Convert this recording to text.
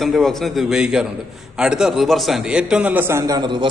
വർക്ക്സിന് ഇത് ഉപയോഗിക്കാറുണ്ട്. അടുത്ത റിവർ സാൻഡ്, ഏറ്റവും നല്ല സാൻഡാണ് റിവർ.